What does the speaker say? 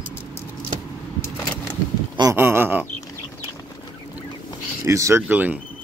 He's circling.